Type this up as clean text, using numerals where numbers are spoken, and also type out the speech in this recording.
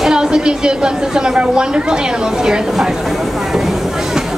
It also gives you a glimpse of some of our wonderful animals here at the park.